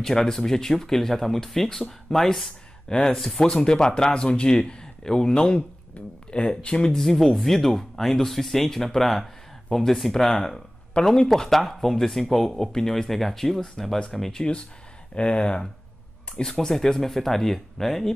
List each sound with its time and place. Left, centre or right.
0.0 s speech: centre
3.3 s speech: centre
6.6 s speech: left
6.9 s speech: centre
15.1 s speech: left
16.4 s speech: centre